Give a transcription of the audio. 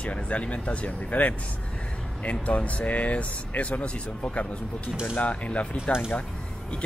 De alimentación diferentes. Entonces eso nos hizo enfocarnos un poquito en la fritanga y que